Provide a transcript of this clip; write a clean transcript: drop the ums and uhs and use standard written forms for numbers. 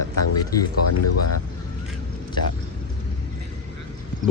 ตั้งเวทีก่อนหรือว่าจะ